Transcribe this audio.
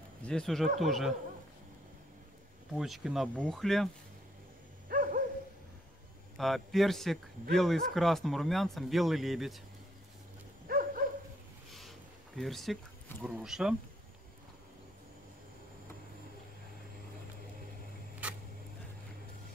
Здесь уже тоже почки набухли. А персик белый с красным румянцем, белый лебедь. Персик, груша.